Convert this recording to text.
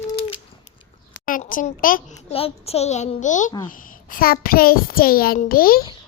నచ్చింటే like చేయండి, subscribe చేయండి.